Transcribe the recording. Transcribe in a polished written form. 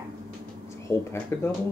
It's a whole pack of doubles?